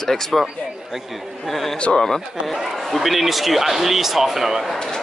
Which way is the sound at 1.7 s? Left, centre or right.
Left.